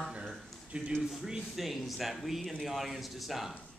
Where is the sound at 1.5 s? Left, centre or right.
Centre.